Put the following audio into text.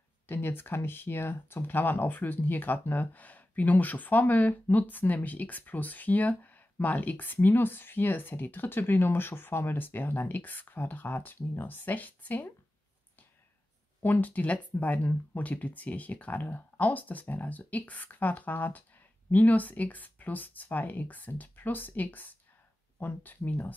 Denn jetzt kann ich hier zum Klammern auflösen hier gerade eine binomische Formel nutzen, nämlich x plus 4 mal x minus 4 ist ja die dritte binomische Formel. Das wäre dann x Quadrat minus 16. Und die letzten beiden multipliziere ich hier gerade aus. Das wären also x Quadrat minus x plus 2x sind plus x und minus.